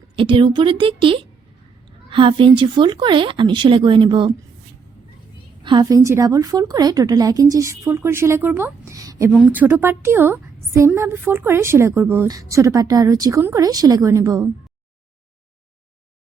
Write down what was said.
এটির উপরের দিকটি half inch fold করে আমি সেলাই করে নেব। Half inch double fold করে টোটাল 1 ইঞ্চি ফোল্ড করে সেলাই করব এবং ছোট পাটটিও সেমভাবে ফোল্ড করে সেলাই করব। ছোট পাটটা আরও চিকন করে সেলাই করে নেব।